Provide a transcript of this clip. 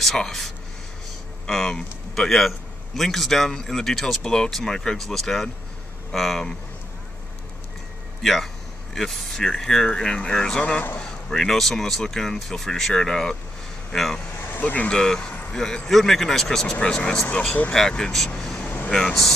Off. But yeah, link is down in the details below to my Craigslist ad. Yeah, if you're here in Arizona or you know someone that's looking, feel free to share it out. You know, looking to, yeah, it would make a nice Christmas present. It's the whole package. You know, it's